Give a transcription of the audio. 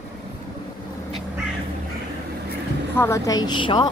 Holiday shop.